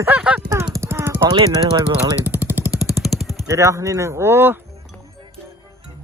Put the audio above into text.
ของเล่นนะทุกคน ของเล่น เดี๋ยวๆ นิดนึง โอ้